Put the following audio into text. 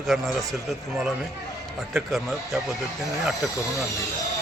करणार असेल तर तुम्हाला मी अटक करणार. त्या पद्धतीने अटक करून आणलेलं आहे.